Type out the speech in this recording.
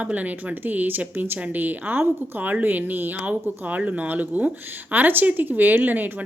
అనేటువంటిది చెప్పించండి. ఆవుకు కాళ్ళు ఎన్ని? ఆవుకు కాళ్ళు 4. అరచేతికి వేళ్ళు అనేటువంటి.